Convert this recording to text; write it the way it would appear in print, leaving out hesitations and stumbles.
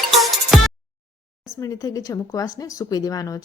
10 minute થઈ ગઈ છે, મુખવાસને સૂકવી દેવાનો.